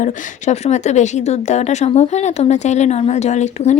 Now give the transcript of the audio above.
সবসময় তো বেশি দুধ দেওয়াটা সম্ভব হয় না, তোমরা চাইলে নর্মাল জল একটুখানি।